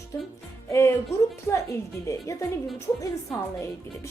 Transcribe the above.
Grupla ilgili ya da ne bileyim çok insanla ilgili bir